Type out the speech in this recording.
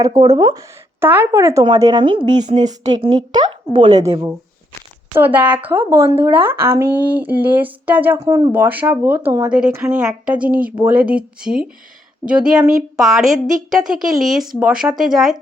করব, তারপরে তোমাদের আমি বিজনেস টেকনিকটা বলে দেব। তো দেখো বন্ধুরা, আমি লেসটা যখন বসাবো তোমাদের এখানে একটা জিনিস বলে দিচ্ছি, যদি আমি পাড়ের দিকটা থেকে লেস বসাতে যাই।